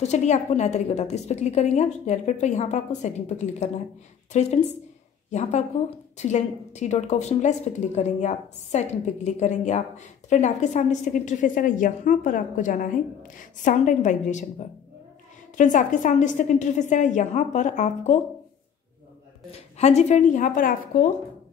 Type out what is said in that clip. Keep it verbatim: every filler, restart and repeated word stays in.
तो चलिए आपको नया तरीका बताते हैं। इस पर क्लिक करेंगे आप डायल पैड पर, यहाँ पर आपको सेटिंग पर क्लिक करना है। थ्री फ्रेंड्स यहाँ पर आपको three line three dot का ऑप्शन मिला, इस पर क्लिक करेंगे आप, सेटिंग पे क्लिक करेंगे आप। तो फ्रेंड आपके सामने इस तरह इंटरफेस आएगा। यहाँ पर आपको जाना है sound and vibration पर। फ्रेंड्स आपके सामने इस तरह इंटरफेस आएगा। यहाँ पर आपको, हाँ जी फ्रेंड, यहाँ पर आपको।